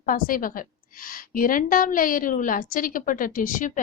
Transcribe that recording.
பசை வகை. இரண்டாம் லேயரில் உள்ள அச்சடிக்கப்பட்ட டிஷ்யூ.